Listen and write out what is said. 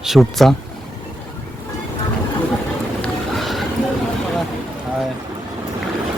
शूटचा.